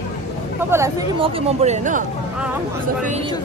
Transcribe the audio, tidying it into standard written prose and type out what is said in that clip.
तपाईँहरूलाई फेरि मकै मन पऱ्यो होइन? फेरि।